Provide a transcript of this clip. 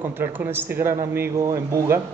Encontrar con este gran amigo en Buga.